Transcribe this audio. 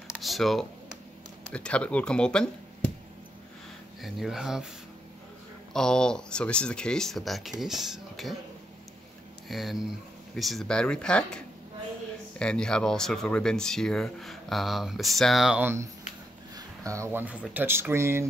So the tablet will come open and you'll have all, so this is the case, the back case, okay? And this is the battery pack, and you have all sorts of ribbons here, the sound, one for the touch screen.